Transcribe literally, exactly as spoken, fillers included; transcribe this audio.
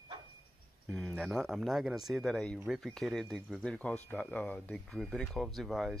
Mm, I'm not, I'm not gonna say that I replicated the Grebennikov, uh, the Grebennikov device.